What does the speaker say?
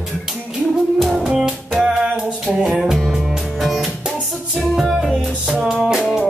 Do you remember that has been such another song?